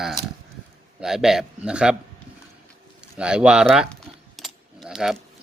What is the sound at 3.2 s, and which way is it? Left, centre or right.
Keys jangling, centre.